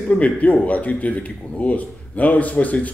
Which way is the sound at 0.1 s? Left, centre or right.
Left.